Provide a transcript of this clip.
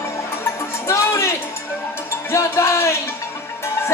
Snooty, Young Dane.